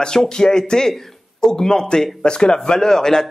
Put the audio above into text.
Qui a été augmentée parce que la valeur et la